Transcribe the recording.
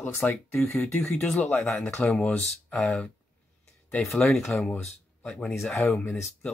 Looks like Dooku. Dooku does look like that in the Clone Wars, Dave Filoni Clone Wars, like when he's at home in his little